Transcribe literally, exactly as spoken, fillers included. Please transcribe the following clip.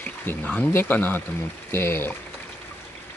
で、なんでかなと思って。